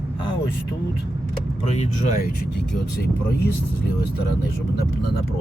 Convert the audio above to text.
А ось тут, проїжджаючи тільки оцей проїзд з лівої сторони, щоб не.